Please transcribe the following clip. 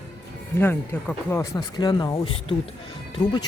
Гляньте, яка класна скляна ось тут. Трубочка.